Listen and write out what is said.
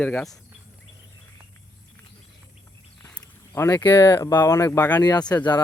গাছ। অনেকে বা অনেক বাগানি আছে যারা।